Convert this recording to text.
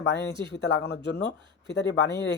বানিয়ে নিচ্ছি ফিতা লাগানোর জন্য। ফিতাটি বানিয়ে।